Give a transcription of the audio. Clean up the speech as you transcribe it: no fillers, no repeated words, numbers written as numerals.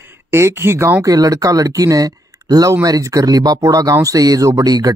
एक ही गांव के लड़का लड़की ने लव मैरिज कर ली। बापोड़ा गांव से ये जो बड़ी घटना।